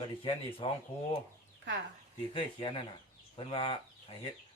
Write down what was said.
ก็ได้เขียนอีกสองคู่ ค่ะ ที่เคยเขียนนั่นน่ะเพิ่นว่าให้เฮ็ด